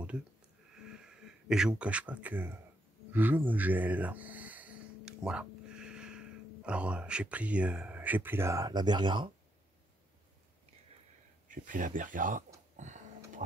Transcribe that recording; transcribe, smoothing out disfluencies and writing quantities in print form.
2. Et je vous cache pas que je me gèle. Voilà. Alors j'ai pris la Bergara. J'ai pris la Bergara.